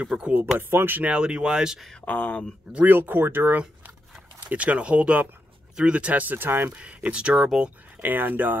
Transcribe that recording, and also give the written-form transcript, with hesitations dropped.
Super cool. But functionality wise, real Cordura, it's going to hold up through the test of time. It's durable, and